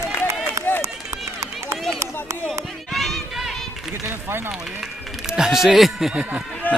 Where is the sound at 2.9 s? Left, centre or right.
Centre.